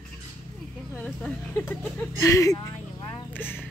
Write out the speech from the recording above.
Qué solo.